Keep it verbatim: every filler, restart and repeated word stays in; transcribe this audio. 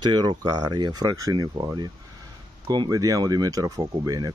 Pterocarya fraxinifolia. Com- vediamo di mettere a fuoco bene.